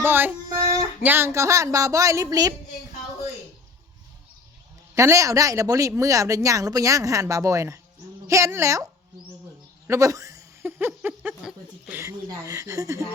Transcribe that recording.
บอย ย่างเข้าฮ้านบ่าวบอยรีบๆ กันแล้วได้แล้วบ่รีบเมือ ได้ย่างลงไปย่างฮ้านบ่าวบอยน่ะ เห็นแล้ว ลงไป เพิ่นสิเปิดมื้อใด เครื่อง